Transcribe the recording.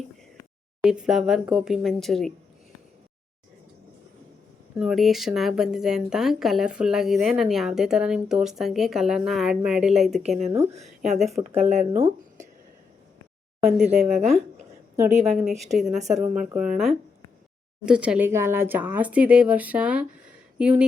Flower gobi manchurian ನೋಡಿ ಎಷ್ಟು ಚೆನ್ನಾಗಿ ಬಂದಿದೆ ಅಂತ, ಕಲರ್ಫುಲ್ಲಾಗಿದೆ. ನಾನು ಯಾವುದೇ ಥರ ನಿಮ್ಗೆ ತೋರಿಸ್ದಂಗೆ ಕಲರ್ನ ಆ್ಯಡ್ ಮಾಡಿಲ್ಲ ಇದಕ್ಕೆ ನಾನು ಯಾವುದೇ ಫುಡ್ ಕಲರ್ನು. ಬಂದಿದೆ ಇವಾಗ ನೋಡಿ. ಇವಾಗ ನೆಕ್ಸ್ಟ್ ಇದನ್ನು ಸರ್ವ್ ಮಾಡ್ಕೊಳ್ಳೋಣ. ಇದು ಚಳಿಗಾಲ ಜಾಸ್ತಿ ಇದೆ ಈ ವರ್ಷ. ಈವ್ನಿಂಗ್.